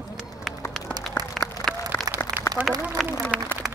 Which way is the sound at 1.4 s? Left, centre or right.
Centre.